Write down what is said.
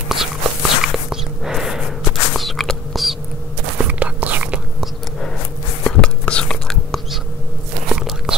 Relax, relax, relax, relax, relax, relax, relax, relax.